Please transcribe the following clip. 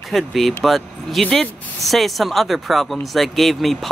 Could be, but you did say some other problems that gave me